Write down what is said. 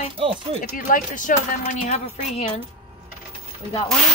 Oh, sweet. If you'd like to show them when you have a free hand. We got one of